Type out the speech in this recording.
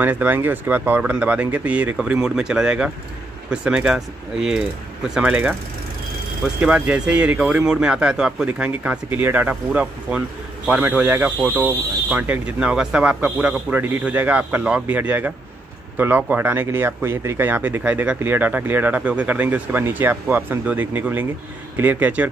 Minus दबाएंगे, उसके बाद पावर बटन दबा देंगे तो ये रिकवरी मोड में चला जाएगा। कुछ समय लेगा। उसके बाद जैसे ही ये रिकवरी मोड में आता है तो आपको दिखाएंगे कहाँ से क्लियर डाटा, पूरा फ़ोन फॉर्मेट हो जाएगा, फ़ोटो कॉन्टैक्ट जितना होगा सब आपका पूरा का पूरा डिलीट हो जाएगा, आपका लॉक भी हट जाएगा। तो लॉक को हटाने के लिए आपको यह तरीका यहाँ पे दिखाई देगा, clear data, clear data पे ओके कर देंगे। उसके बाद नीचे आपको ऑप्शन दो देखने को मिलेंगे, क्लियर कैचे और।